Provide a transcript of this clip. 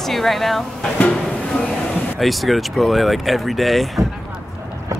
You right now. I used to go to Chipotle like every day.